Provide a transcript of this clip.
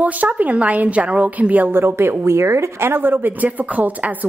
Well, shopping in line in general can be a little bit weird and a little bit difficult as